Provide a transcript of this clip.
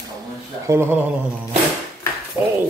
Hold on, hold on, hold on, hold on, hold on. Oh.